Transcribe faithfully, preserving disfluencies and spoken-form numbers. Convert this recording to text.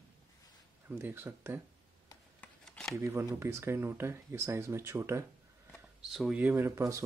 हम देख सकते हैं ये भी वन रुपीज़ का ही नोट है, ये साइज़ में छोटा है। सो ये मेरे पास।